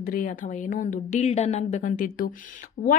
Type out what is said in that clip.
ಅಥವಾ ಏನೋ ಒಂದು ಡೀಲ್ ಡನ್ ಆಗಬೇಕಂತಿತ್ತು.